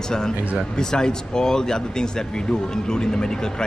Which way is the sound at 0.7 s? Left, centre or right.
Centre.